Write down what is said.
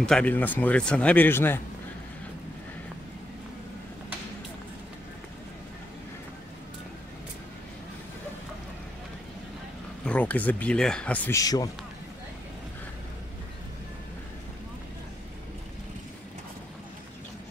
Презентабельно смотрится набережная. Рог изобилия освещен.